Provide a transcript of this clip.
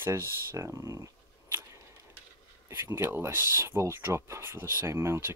There's if you can get less volt drop for the same amount of